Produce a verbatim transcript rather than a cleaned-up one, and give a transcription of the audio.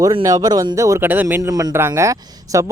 ஒரு நபர் வந்து ஒரு கடை தான் மெயின்டைன் பண்ணுறாங்க. சப்போஸ்.